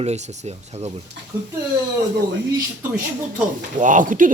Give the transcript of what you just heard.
했었어요, 작업을? 그때도 20톤, 15톤. 와, 그때도.